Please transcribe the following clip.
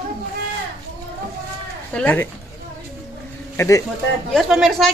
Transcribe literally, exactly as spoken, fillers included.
Adik. Adik. Mboten. Ya pemirsa.